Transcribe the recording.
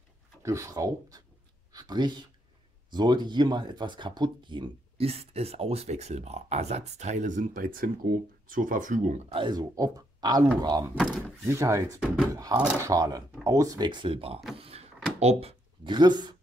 Geschraubt, sprich, sollte hier mal etwas kaputt gehen, ist es auswechselbar. Ersatzteile sind bei Cimco zur Verfügung. Also ob Alurahmen, Sicherheitsbügel, Hartschale, auswechselbar. Ob Griff.